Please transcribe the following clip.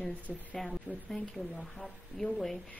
To family. We thank you, Lord. Have your way.